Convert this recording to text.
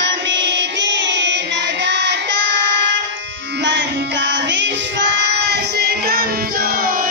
हमें देना दाता, मन का विश्वास कमजोर।